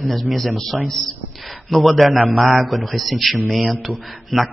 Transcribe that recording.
Nas minhas emoções? Não vou andar na mágoa, no ressentimento, na